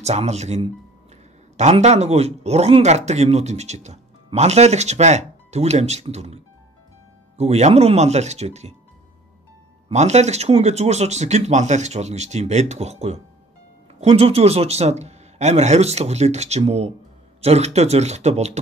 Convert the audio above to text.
Замал гэнэ. Дандаа нөгөө урган гардаг юмнуудыг бичээд байгаа. Манлайлагч бай. Тэгвэл амжилтанд хүрнэ. Үгүй, ямар хүн манлайлагч байдгийг? Манлайлагч хүн ингээд зүгээр сууж байсан гэнэт манлайлагч болно гэж тийм байдаггүй байхгүй юу? Хүн зүв зүгээр сууж байснаа аймар хариуцлага хүлээдэг ч юм уу, зоригтой зорилготой болдог.